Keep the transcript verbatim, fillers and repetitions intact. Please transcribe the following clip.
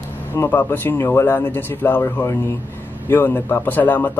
Kung mapapansin nyo, wala na dyan si Flower Horny. Yun, nagpapasalamat.